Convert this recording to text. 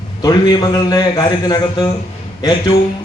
തൊഴിൽ നിയമങ്ങളുടെ കാര്യത്തിനകത്ത് ഏറ്റവും